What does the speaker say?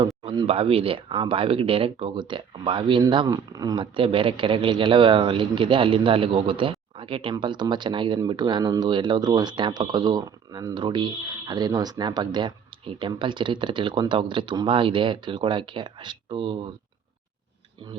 ಒಂದು ಬಾವಿ ಇದೆ, ಆ ಬಾವಿಗೆ ಡೈರೆಕ್ಟ್ ಹೋಗುತ್ತೆ. ಬಾವಿಯಿಂದ ಮತ್ತೆ ಬೇರೆ ಕೆರೆಗಳಿಗೆಲ್ಲ ಲಿಂಕ್ ಇದೆ, ಅಲ್ಲಿಂದ ಅಲ್ಲಿಗೆ ಹೋಗುತ್ತೆ. ಹಾಗೆ ಟೆಂಪಲ್ ತುಂಬ ಚೆನ್ನಾಗಿದೆ ಅಂದ್ಬಿಟ್ಟು ನಾನೊಂದು ಎಲ್ಲೋದ್ರೂ ಒಂದು ಸ್ನ್ಯಾಪ್ ಹಾಕೋದು ನನ್ನ ರೂಢಿ. ಅದರಿಂದ ಒಂದು ಸ್ನ್ಯಾಪ್ ಹಾಕಿದೆ. ಈ ಟೆಂಪಲ್ ಚರಿತ್ರೆ ತಿಳ್ಕೊತ ಹೋದರೆ ತುಂಬ ಇದೆ ತಿಳ್ಕೊಳ್ಳೋಕ್ಕೆ ಅಷ್ಟು.